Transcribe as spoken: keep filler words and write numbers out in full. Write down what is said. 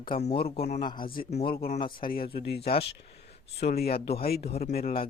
মোর গণনা হাজির মোর গণনা ছাড়িয়া যদি যাস চলিয়া, দোহাই ধর্মের লাগে।